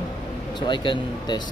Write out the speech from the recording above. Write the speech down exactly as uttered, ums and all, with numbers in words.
So I can test.